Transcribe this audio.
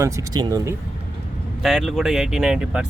16 ఉంది. టైర్లు కూడా 80-90%